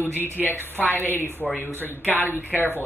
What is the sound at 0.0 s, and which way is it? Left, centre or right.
Speech, left.